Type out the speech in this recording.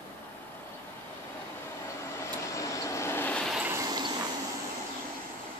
(no speech)